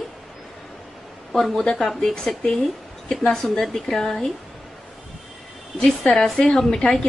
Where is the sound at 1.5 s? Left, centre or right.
Left.